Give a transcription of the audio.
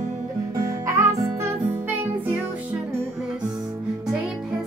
Ask the things you shouldn't miss. Tape his.